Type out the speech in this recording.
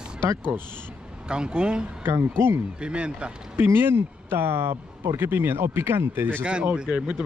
Tacos. Cancún. Cancún. Pimienta. Pimienta. ¿Por qué pimienta? Oh, picante, dices. Picante. Ok, muito.